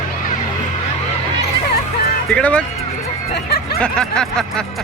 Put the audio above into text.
तिकडे बघ.